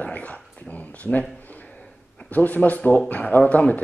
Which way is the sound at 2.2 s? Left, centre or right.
Left.